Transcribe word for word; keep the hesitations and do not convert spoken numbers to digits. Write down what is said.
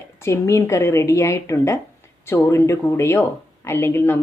ചെമ്മീൻ കറി റെഡിയായിട്ടുണ്ട്. ചോറിന്റെ കൂടെയോ അല്ലെങ്കിൽ.